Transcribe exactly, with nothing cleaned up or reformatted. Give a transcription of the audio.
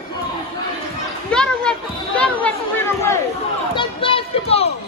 Get a referee, get a referee away. That's basketball.